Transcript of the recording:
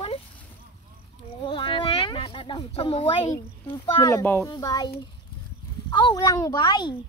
6 7 8 អូឡើង8។